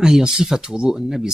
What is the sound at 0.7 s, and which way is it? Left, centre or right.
Speech, centre.